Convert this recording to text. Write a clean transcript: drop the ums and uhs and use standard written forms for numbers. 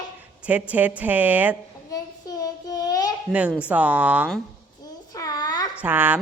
เช็ดเช็ดเช็ด หนึ่ง สอง สาม